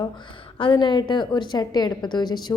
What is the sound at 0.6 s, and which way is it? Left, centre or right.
A woman's voice, left.